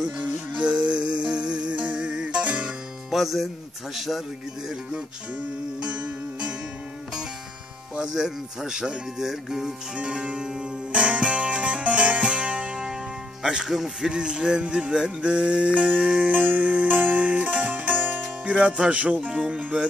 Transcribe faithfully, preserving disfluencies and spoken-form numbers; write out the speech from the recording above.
Gönüller. Bazen taşar gider göksu, bazen taşar gider göksu. Aşkın filizlendi bende, bir ataş oldum ben.